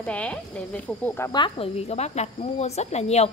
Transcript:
Bé để về phục vụ các bác, bởi vì các bác đặt mua rất là nhiều.